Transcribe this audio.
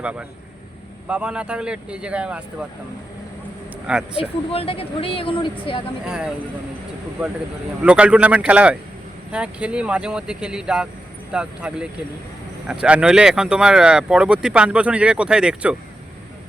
বাবার। বাবা না থাকলে এই জায়গায় আমি আসতে পারতাম না। আচ্ছা। এই ফুটবলটাকে ধরেই এগোনোর ইচ্ছে আগামী দিনে। হ্যাঁ, এই ইচ্ছে ফুটবলটাকে ধরেই আমার। লোকাল টুর্নামেন্ট খেলা হয়? হ্যাঁ, খেলি, মাঝে মধ্যে খেলি, ডাক টাক থাকলে খেলি। আচ্ছা, আর নইলে এখন তোমার পরবর্তী 5 বছর নিজেকে কোথায় দেখছো?